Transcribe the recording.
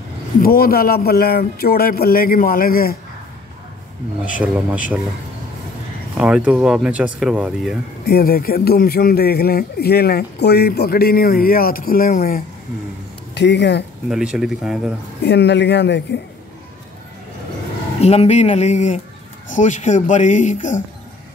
बहुत आला पल्ला है, चौड़े पल्ले की मालिक है। माशाल्लाह माशाल्लाह, आज तो आपने चस करवा दी है। ये देखें, दुम शुम देख लें, ये लें, कोई पकड़ी नहीं हुई, ये हाथ खुले हुए हैं। ठीक है। नली शली दिखाएं ज़रा। ये नलियाँ देखें, लंबी नली है, खुश्क बारीक।